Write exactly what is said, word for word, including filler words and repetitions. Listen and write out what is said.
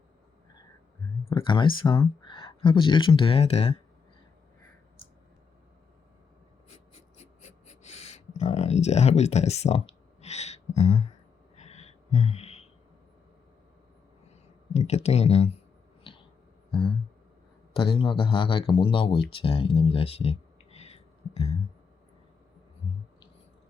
그래, 가만히 있어. 할아버지 일 좀 더 해야 돼. 아, 이제 할아버지 다 했어. 어. 음. 이 개똥이는 어? 다리 누나가 하하가니까 못 나오고 있지, 이놈의 자식. 어.